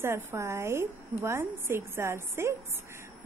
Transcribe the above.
Are 5, 1 6 are 6.